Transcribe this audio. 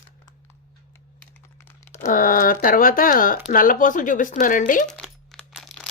తర్వాత నల్లపూసలు చూపిస్తున్నానండి.